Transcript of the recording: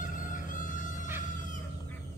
(no speech)